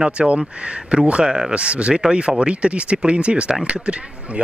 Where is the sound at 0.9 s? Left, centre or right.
Right.